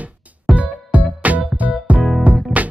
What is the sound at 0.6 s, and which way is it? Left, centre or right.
Music, right.